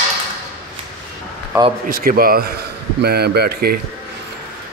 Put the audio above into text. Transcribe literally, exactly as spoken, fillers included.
अब इसके बाद मैं बैठ के।